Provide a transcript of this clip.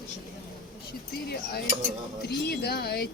Четыре, а эти три, да, а эти.